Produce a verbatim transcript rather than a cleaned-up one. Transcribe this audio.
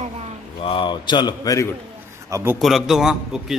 वाह, चलो very good. अब बुक को रख दो वहाँ, बुक की।